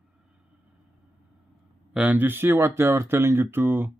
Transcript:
And you see what they are telling you to